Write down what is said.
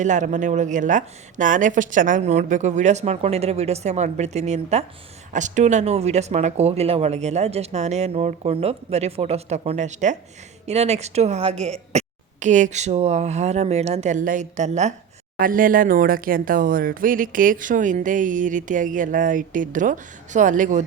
ಇಲ್ಲ ಅರಮನೆ ಒಳಗೆಲ್ಲ. ನಾನೇ ಫಸ್ಟ್ ಚೆನ್ನಾಗಿ ನೋಡಬೇಕು, ವೀಡಿಯೋಸ್ ಮಾಡ್ಕೊಂಡಿದ್ರೆ ವೀಡಿಯೋಸೇ ಮಾಡಿಬಿಡ್ತೀನಿ ಅಂತ ಅಷ್ಟು ನಾನು ವೀಡಿಯೋಸ್ ಮಾಡೋಕ್ಕೆ ಹೋಗಲಿಲ್ಲ ಒಳಗೆಲ್ಲ. ಜಸ್ಟ್ ನಾನೇ ನೋಡಿಕೊಂಡು ಬರೀ ಫೋಟೋಸ್ ತಗೊಂಡೆ ಅಷ್ಟೇ. ಇನ್ನು ನೆಕ್ಸ್ಟು ಹಾಗೆ ಕೇಕ್ ಶೋ, ಆಹಾರ ಮೇಳ ಅಂತ ಎಲ್ಲ ಇತ್ತಲ್ಲ, ಅಲ್ಲೆಲ್ಲ ನೋಡೋಕ್ಕೆ ಅಂತ ಹೊರಟ್ವಿ. ಇಲ್ಲಿ ಕೇಕ್ ಶೋ ಹಿಂದೆ ಈ ರೀತಿಯಾಗಿ ಎಲ್ಲ ಇಟ್ಟಿದ್ರು. ಸೊ ಅಲ್ಲಿಗೆ.